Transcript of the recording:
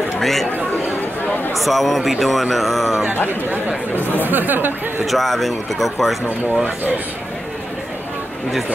Rent. So I won't be doing the driving with the go-karts no more. So we just